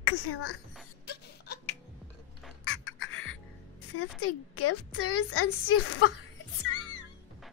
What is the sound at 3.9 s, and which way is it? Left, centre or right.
A woman's voice, left.